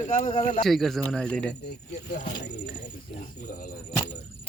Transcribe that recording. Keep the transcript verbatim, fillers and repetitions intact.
সেই করছে মনে হয় এটা।